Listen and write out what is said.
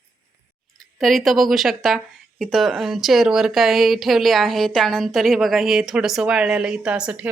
तर इथं बघू शकता, इथं चेअरवर काय ठेवले आहे. त्यानंतर हे बघा, हे थोडंसं वाळलेलं इथं असं ठेव.